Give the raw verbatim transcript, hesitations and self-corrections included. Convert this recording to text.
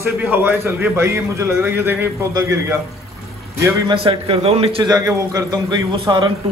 से भी हवाएं चल रही है भाई, ये मुझे लग रहा है ये देखें ये पौधा गिर गया, ये भी मैं सेट करता हूँ, नीचे जाके वो करता हूँ कहीं वो सारा।